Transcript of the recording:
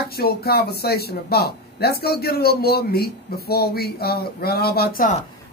Actual conversation about. Let's go get a little more meat before we run out of our time.